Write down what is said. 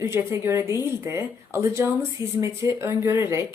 Ücrete göre değil de alacağınız hizmeti öngörerek.